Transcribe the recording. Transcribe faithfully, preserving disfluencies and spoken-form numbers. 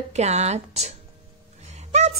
Cat. That's